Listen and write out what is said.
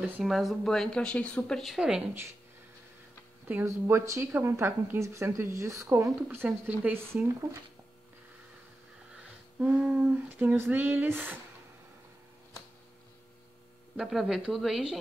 Assim, mas o Blank eu achei super diferente. Tem os Botica, vão estar com 15% de desconto por 135. Tem os Lilies. Dá pra ver tudo aí, gente?